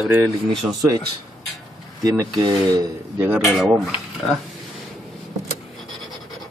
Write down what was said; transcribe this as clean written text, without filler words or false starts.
Abrir el ignition switch, tiene que llegarle a la bomba, ¿verdad?